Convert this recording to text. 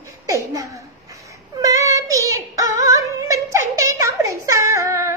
ទេណា ម៉ែមានអូនមិនចាញ់ទេដំរេសា។